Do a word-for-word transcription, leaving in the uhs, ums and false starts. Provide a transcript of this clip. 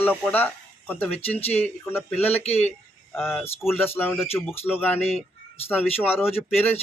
కూడా కొంత వెచ్చించి ఇక్కడ పిల్లలకి స్కూల్ డ్రెస్లో ఉండొచ్చు, బుక్స్లో కానీ ఇస్తున్న విషయం ఆ రోజు పేరెంట్స్.